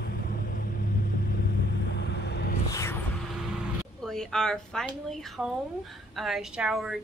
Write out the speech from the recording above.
We are finally home. I showered,